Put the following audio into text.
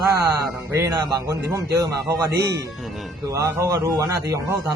ถ้าทางเพนะบางคนที่ผมเจอมาเขาก็ดี คือว่าเขาก็รู้ว่าหน้าที่ของเขาทำ